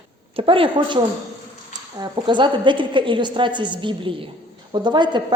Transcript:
Тепер я хочу показати декілька ілюстрацій з Біблії. От давайте.